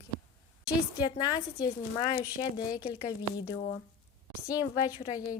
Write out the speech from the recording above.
В 6:15 я знімаю ще декілька відео. В 7 вечора я.